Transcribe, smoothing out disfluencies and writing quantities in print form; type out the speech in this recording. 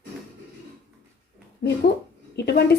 మీకు ఇటువంటి